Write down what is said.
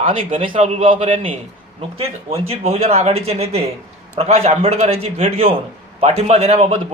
आणि गणेशराव दुधगावकर यांनी नुकतीच वंचित बहुजन आघाडीचे नेते प्रकाश आंबेडकर यांची भेट घेऊन पाठिंबा देण्याबाबत.